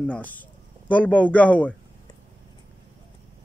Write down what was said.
الناس طلبوا قهوة.